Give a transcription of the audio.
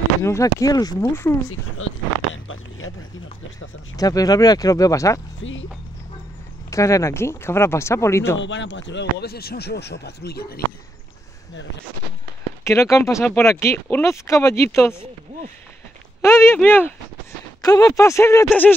Tenemos aquí a los musos. Sí, claro, tienen que patrullar por aquí esta zona. Ya, pero es la primera vez que los veo pasar. Sí. ¿Qué harán aquí? ¿Qué habrá pasado, Polito? No, van a patrullar, o a veces son solo patrulla, cariño. Creo que han pasado por aquí unos caballitos. ¡Oh, Dios mío! ¿Cómo es posible? Te